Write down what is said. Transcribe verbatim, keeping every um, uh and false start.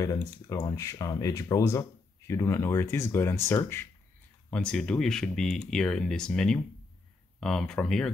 Ahead and launch um, Edge browser. If you do not know where it is, go ahead and search. Once you do, you should be here in this menu. Um, from here,